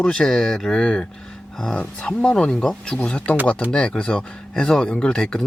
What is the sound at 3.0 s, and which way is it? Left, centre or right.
Speech, left.